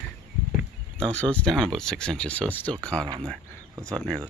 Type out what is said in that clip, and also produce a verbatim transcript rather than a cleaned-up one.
Oh, so it's down about six inches, so it's still caught on there. So it's up near the